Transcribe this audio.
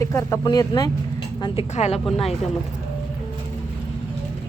ते करता पण येत नाही आणि ते खायला पण नाही जमत.